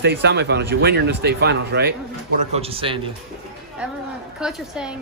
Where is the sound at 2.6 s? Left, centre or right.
Centre.